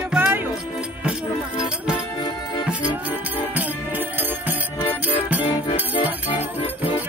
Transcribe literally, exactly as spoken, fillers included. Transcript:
Співаю.